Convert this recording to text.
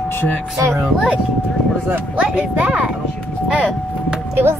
So, Checks around. Look. What is that? What is that? Oh, it was.